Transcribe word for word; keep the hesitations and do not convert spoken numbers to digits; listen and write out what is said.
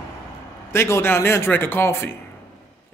They go down there and drink a coffee.